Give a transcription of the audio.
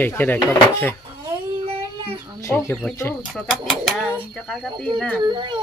Cái này có bột chơi. Chỉ cái bột chơi. Cho các tí cho các tí nè.